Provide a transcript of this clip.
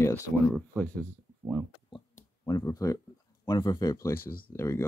Yeah, so one of her places, one of her favorite places. There we go.